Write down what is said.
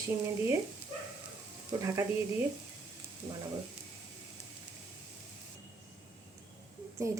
সিমে দিয়ে ঢাকা দিয়ে দিয়ে বানাবো। এই।